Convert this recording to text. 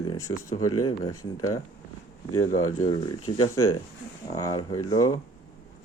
সুস্থ হলে ভ্যাকসিনটা দিয়ে দেওয়া জরুরি, ঠিক আছে? আর হইল।